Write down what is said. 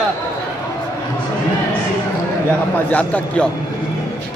E a rapaziada tá aqui, ó.